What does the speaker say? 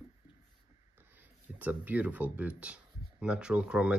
It's a beautiful boot. Natural Chromex